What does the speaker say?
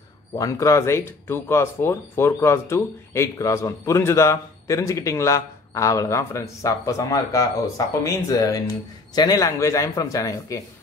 1 cross 8, 2 cross 4, 4 cross 2, 8 cross 1. புரிஞ்சுதா? தெரிஞ்சுக்கிட்டீங்களா? அவ்வளோதான் friends. சப்பசமாக இருக்கா? ஓ, சப்ப means in Chennai language. I'm from Chennai, okay.